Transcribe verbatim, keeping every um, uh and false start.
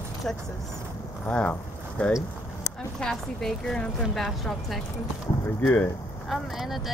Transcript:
Texas. Wow. Okay. I'm Cassie Baker, and I'm from Bastrop, Texas. Very good. I'm Anna.